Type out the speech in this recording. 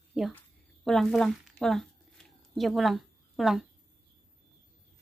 Yo, pulang, pulang, pulang. Yo pulang, pulang.